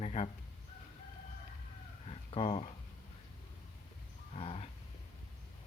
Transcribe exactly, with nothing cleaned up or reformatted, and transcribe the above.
นะครับ ก็